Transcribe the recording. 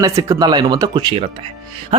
ಸಿಕ್ಕದ್ನಲ್ಲ ಎನ್ನುವಂಥ ಖುಷಿ ಇರುತ್ತೆ.